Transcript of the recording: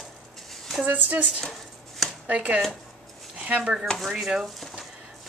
Because it's just like a hamburger burrito.